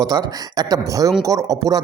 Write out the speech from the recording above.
তার একটা ভয়ঙ্কর অপরাধ।